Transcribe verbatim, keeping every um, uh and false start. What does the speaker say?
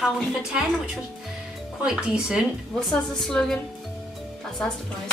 Pound for ten, which was quite decent. What's Asda's slogan? That's Asda price.